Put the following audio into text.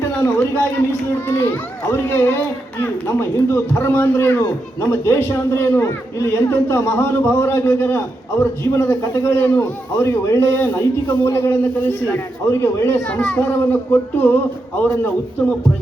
ನಾನು ಅವರಿಗಾಗಿ ಮೀಸಲಿಡ್ತೀನಿ. ಅವರಿಗೆ ಈ ನಮ್ಮ ಹಿಂದೂ ಧರ್ಮ ಅಂದ್ರೇನು, ನಮ್ಮ ದೇಶ ಅಂದ್ರೇನು, ಇಲ್ಲಿ ಎಂತೆಂಥ ಮಹಾನುಭಾವರಾಗಿ ಹೋಗ್ಯಾರ, ಅವರ ಜೀವನದ ಕಥೆಗಳೇನು, ಅವರಿಗೆ ಒಳ್ಳೆಯ ನೈತಿಕ ಮೌಲ್ಯಗಳನ್ನು ಕಲಿಸಿ, ಅವರಿಗೆ ಒಳ್ಳೆಯ ಸಂಸ್ಕಾರವನ್ನು ಕೊಟ್ಟು ಅವರನ್ನು ಉತ್ತಮ.